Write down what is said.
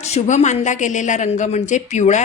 शुभ मानला गेलेला रंग म्हणजे पिवळा.